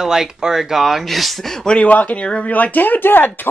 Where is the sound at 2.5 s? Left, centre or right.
Left.